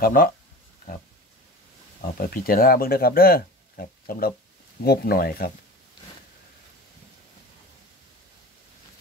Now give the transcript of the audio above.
ครับเนาะ ครับ เอาไปพิจารณาเบิ่งเด้อครับเด้อ ครับ สำหรับงบหน่อยครับ